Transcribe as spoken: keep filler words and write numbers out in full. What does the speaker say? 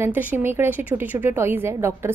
नंतर शिमेकडे असे छोटे छोटे टॉईज आहे डॉक्टर.